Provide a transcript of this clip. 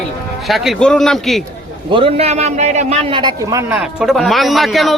শাকিল। গরুর নাম কি? গরুর নাম আমরা এটা মান্না ডাকি, মান্না। ছোটবেলা। মান্না কেন?